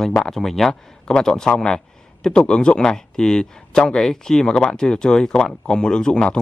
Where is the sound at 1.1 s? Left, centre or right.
Centre.